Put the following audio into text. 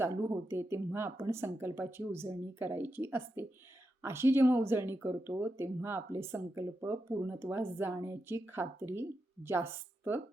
चालू होते तेव्हा आपण संकल्पाची उजळणी करायची असते. अशी जेव्हा उजळणी करतो तेव्हा आपले संकल्प पूर्णत्वास जाण्याची खात्री जास्त.